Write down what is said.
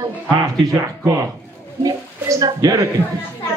Hátizsákkal. Gyerekek!